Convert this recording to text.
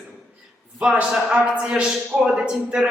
Ваша акція шкодить інтересам.